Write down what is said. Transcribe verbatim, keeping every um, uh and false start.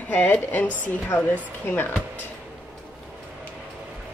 Ahead and see how this came out.